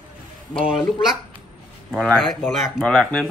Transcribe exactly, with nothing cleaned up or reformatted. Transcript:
Bò lúc lắc. Bò lạc. Đấy, bò lạc. Bò lạc nên.